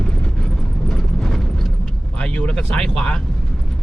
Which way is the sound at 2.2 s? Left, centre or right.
Left.